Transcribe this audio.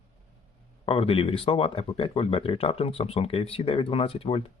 Power Delivery 100 Вт, Apple 5 В, Battery Charging, Samsung AFC 912 В,